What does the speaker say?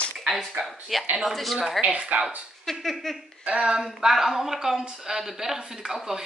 Ijskoud. en Ja, dat is waar. Echt koud. Maar aan de andere kant, de bergen vind ik ook wel